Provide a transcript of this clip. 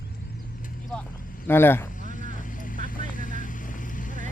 นั่นแหละ